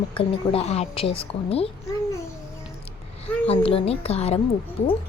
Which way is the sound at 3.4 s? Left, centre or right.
Left.